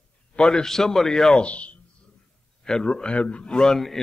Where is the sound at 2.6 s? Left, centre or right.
Centre.